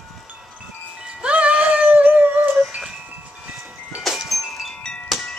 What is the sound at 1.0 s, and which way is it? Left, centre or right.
Music, centre.